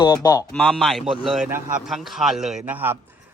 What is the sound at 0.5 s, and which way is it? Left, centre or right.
Speech, centre.